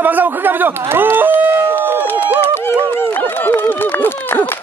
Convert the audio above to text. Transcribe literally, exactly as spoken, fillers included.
박수 한번 크게 한번 줘.